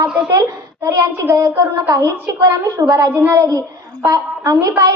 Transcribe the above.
असेल तर यांची गय करू नका. हीच शिकवण आम्ही शोभाराजेंना दिली. आम्ही पायी.